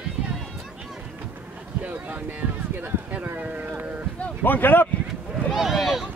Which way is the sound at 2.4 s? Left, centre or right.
Right.